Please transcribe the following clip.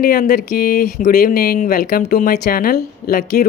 అందరికీ good evening. Welcome to my channel Lucky.